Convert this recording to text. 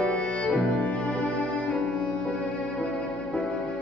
(no speech)